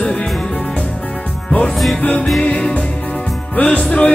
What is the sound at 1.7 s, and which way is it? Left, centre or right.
Music, centre.